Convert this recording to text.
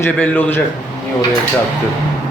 Belli olacak niye oraya çarptı.